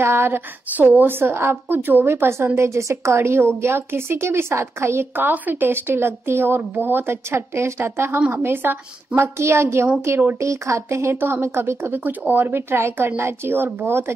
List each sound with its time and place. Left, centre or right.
0.0 s a woman's voice: right